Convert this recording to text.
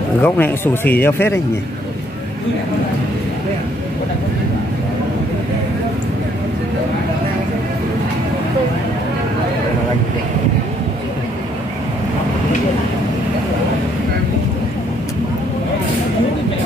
Gốc này cũng xù xì ra phết đấy nhỉ.